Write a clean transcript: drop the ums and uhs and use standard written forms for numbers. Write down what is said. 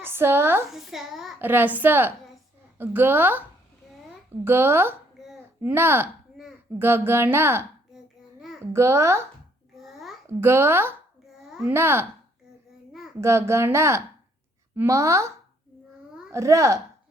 ಸ ರಸ. ಗ ಗ ನ ಗಗನ. ಗ ಗ ನ ಗಗನ. ಮ ರ.